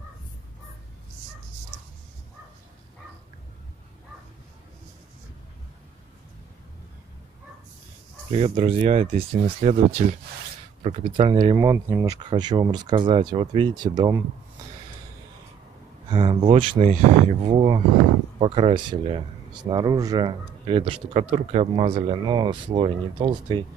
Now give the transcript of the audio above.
Привет, друзья, это Истинный Следователь. Про капитальный ремонт немножко хочу вам рассказать. Вот видите, дом блочный, его покрасили снаружи, или это штукатуркой обмазали, но слой не толстый.